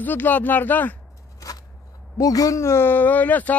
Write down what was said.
Zıdlanlar'da bugün öğle saat.